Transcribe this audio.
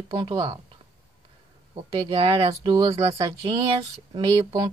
Ponto alto. Vou pegar as duas laçadinhas, meio ponto.